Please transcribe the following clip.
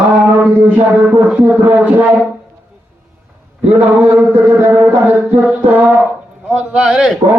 অতিথি হিসাবে উপস্থিত রয়েছেন তৃণমূল থেকে বেড়ে ওঠা নেতৃত্ব।